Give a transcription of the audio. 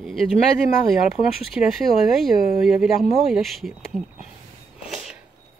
Il a du mal à démarrer. Alors, la première chose qu'il a fait au réveil, il avait l'air mort, il a chié.